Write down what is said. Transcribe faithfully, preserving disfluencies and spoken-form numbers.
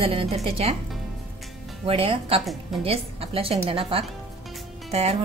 झाल्यानंतर त्याच्या वड्या कापू, म्हणजेच आपला शेंगदाणा पाक तयार.